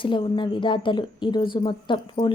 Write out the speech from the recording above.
ఉన్న విధాతలు ఈరోజు మొత్తం ఫోన్.